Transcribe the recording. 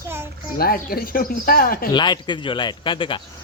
Light કરજો. Light કરજો, light. કા દકા.